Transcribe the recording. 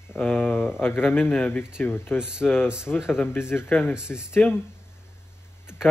Огроменные объективы. То есть с выходом беззеркальных систем.